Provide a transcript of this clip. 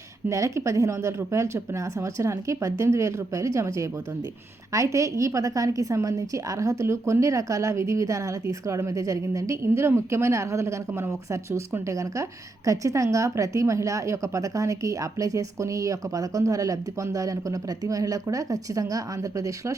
నెలకి 1500 రూపాయలు చొప్పున సంవత్సరానికి 18,000 రూపాయలు జమ చేయబోతుంది. అయితే ఈ పథకానికి సంబంధించి అర్హతలు కొన్ని రకాల విధి విధానాలు తీసుకురావడం అయితే జరిగిందండి. ఇందులో ముఖ్యమైన అర్హతలు కనుక మనం ఒకసారి చూసుకుంటే కనుక ఖచ్చితంగా ప్రతి మహిళ ఈ యొక్క పథకానికి అప్లై చేసుకుని ఈ యొక్క పథకం ద్వారా లబ్ధి పొందాలి అనుకున్న ప్రతి మహిళ కూడా ఖచ్చితంగా ఆంధ్రప్రదేశ్లో